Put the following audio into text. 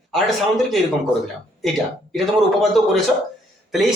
আর একটা সামান্তরিক এরকম করে দিলাম। এটা এটা তোমার উপপাদ্য করেছো। তাহলে এই